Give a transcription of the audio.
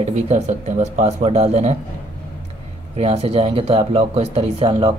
भी कर सकते हैं। बस पासवर्ड डाल देना है और यहाँ से जाएंगे तो ऐप लॉक को इस तरीके से अनलॉक।